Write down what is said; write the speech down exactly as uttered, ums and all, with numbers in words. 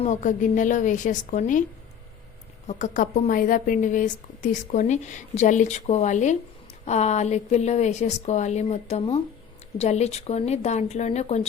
ఒక గిన్నెలో వేసేసుకొని ఒక కప్పు మైదా పిండి వేసు తీసుకొని జల్లించుకోవాలి. ఆ లిక్విడ్లో వేసేసుకోవాలి. మొత్తము జల్లించుకొని దాంట్లోనే కొంచెం.